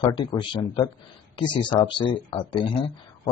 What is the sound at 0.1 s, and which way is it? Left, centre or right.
Speech, centre.